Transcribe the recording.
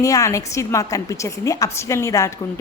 Next ఇది మాకు కనిపించేసింది. అబ్స్టికల్ని దాటుకుంటూ.